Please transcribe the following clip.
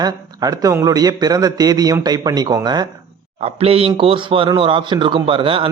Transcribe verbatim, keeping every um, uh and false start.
அடுத்து உங்களுடைய பிறந்த தேதியும் டைப் பண்ணிக்கோங்க. அப்ளையிங் கோர்ஸ் ஃபார்னு ஒரு ஆப்ஷன் இருக்கும் பாருங்க.